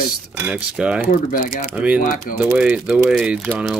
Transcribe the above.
Next guy. Quarterback after I mean, Flacco. The way John Elway.